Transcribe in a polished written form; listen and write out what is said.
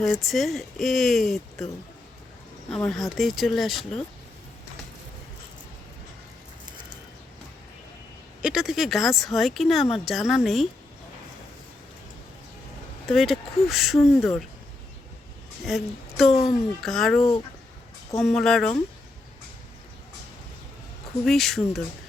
হয়েছে, এই তো আমার হাতেই চলে আসলো। এটা থেকে গাছ হয় কিনা আমার জানা নেই, তবে এটা খুব সুন্দর, একদম গাঢ় কমলা রং, খুবই সুন্দর।